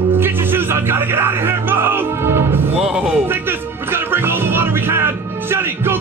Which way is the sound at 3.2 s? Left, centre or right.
Right.